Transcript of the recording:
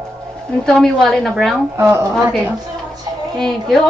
Yung Tommy wallet na brown? Oo. Okay. Thank you.